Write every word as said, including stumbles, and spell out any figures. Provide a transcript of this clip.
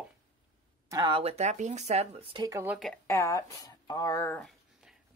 Uh, with that being said, let's take a look at our